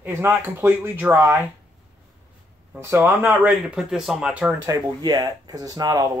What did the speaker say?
It's not completely dry. And so I'm not ready to put this on my turntable yet because it's not all the